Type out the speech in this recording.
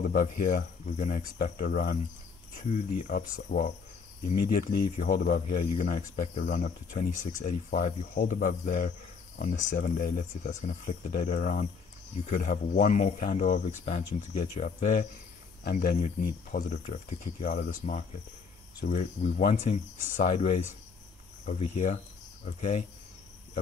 Above here, we're going to expect a run to the upside. Well, immediately if you hold above here, you're going to expect a run up to 26.85. You hold above there on the 7-day. Let's see if that's going to flick the data around. You could have one more candle of expansion to get you up there, and then you'd need positive drift to kick you out of this market. So we're wanting sideways over here, okay?